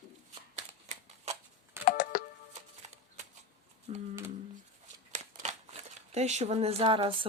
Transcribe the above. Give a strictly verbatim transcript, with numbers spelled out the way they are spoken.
Те, що вони зараз